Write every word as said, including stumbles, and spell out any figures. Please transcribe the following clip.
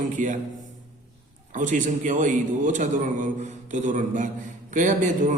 સંખ્યા ઓછી સંખ્યા હોય તો ઓછા ધોરણ વાળું, તો ધોરણ બાર. કયા બે ધોરણ?